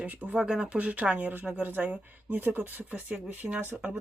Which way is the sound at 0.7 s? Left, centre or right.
Right.